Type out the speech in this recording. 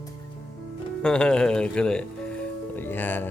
그래. 야.